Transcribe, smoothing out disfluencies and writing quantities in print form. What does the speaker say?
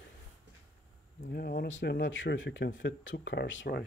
Yeah, honestly, I'm not sure if you can fit two cars right